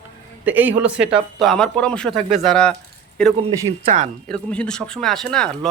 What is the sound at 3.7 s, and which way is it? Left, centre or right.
Speech, right.